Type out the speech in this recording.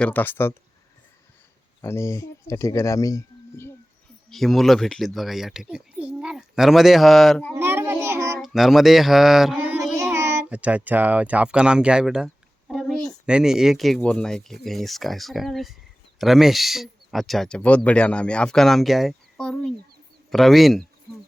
करत असतात आणि या ठिकाणी आम्ही ही मुलं भेटलीत बघा या ठिकाणी. नर्मदे हर, नर्मदे हर. अच्छा, आपका नाम क्या है बेटा? नहीं, एक एक बोलना, एक एक. इसका रमेश. अच्छा, बहुत बढ़िया नाम है. आपका नाम क्या है? प्रवीण.